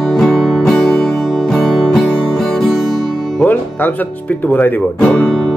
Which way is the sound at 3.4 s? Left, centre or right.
Left.